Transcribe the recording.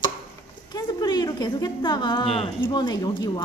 캔스프레이로 계속 했다가 예. 이번에 여기.